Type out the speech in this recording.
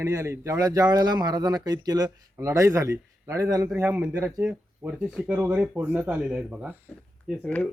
आणि आली ज्या वेळेला महाराजांना कैद केलं, लढाई झाली, लढाई झाल्यानंतर ह्या मंदिराचे वरचे शिखर वगैरे फोडण्यात आलेले आहेत. बघा, हे सगळे.